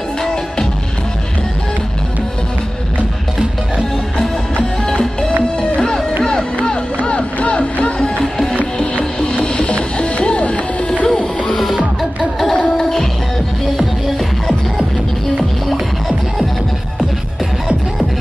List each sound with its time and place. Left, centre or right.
0.2 s music: centre
5.6 s music: left
7.0 s music: left
8.9 s music: left
15.3 s music: centre